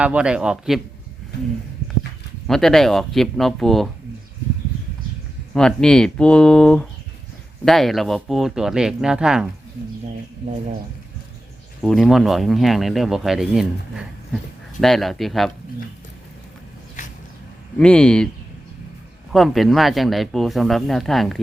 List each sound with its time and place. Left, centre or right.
0.0 s speech: centre
2.5 s speech: centre
5.5 s speech: centre
11.8 s speech: centre
17.0 s a sound: left
17.7 s speech: centre
19.3 s speech: centre